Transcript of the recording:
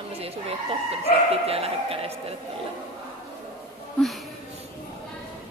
Tämmöisiä Suvi ei tottunut siihen, että Titja ei lähdekään esteelle tolleen.